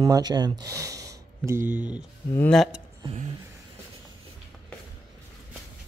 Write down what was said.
Much, and the nut.